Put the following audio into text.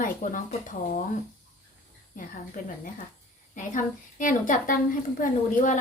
กลัวน้องปวดท้อง เนี่ยค่ะมันเป็นแบบนี้ค่ะ ไหนทำเนี่ยหนูจับตั้งให้เพื่อนๆดูดิว่า